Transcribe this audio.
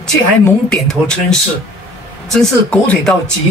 却还蒙点头称是，真是狗腿到极。